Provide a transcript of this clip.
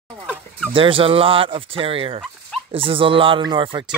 There's a lot of terrier. This is a lot of Norfolk Terrier.